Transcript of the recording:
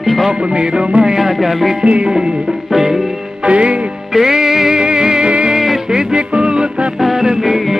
স্বপ্নের মায়া জালেতে। সে যে কলকাতার মেয়ে।